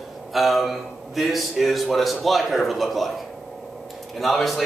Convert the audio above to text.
This is what a supply curve would look like. And obviously